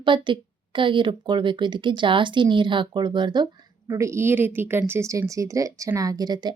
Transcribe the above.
ತಿಕ್ಕಾಗಿ ರುಬ್ಕೊಳ್ಬೇಕು, ಇದಕ್ಕೆ ಜಾಸ್ತಿ ನೀರು ಹಾಕ್ಕೊಳ್ಬಾರ್ದು. ನೋಡಿ, ಈ ರೀತಿ ಕನ್ಸಿಸ್ಟೆನ್ಸಿ ಇದ್ದರೆ ಚೆನ್ನಾಗಿರುತ್ತೆ.